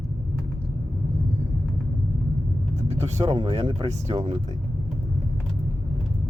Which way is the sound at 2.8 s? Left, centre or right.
Right.